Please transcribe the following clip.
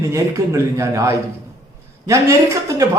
ഞെരുക്കങ്ങളിൽ ഞാൻ ആയിരിക്കുന്നു. ഞാൻ ഞെരുക്കത്തിന്റെ.